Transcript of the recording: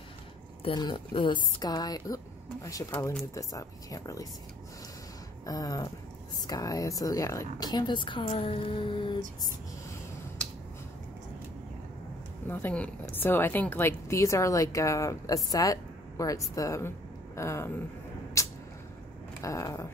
Then the sky, oop, I should probably move this up. You can't really see. Sky, so yeah, like canvas cards. Nothing. So I think like these are like a set where it's the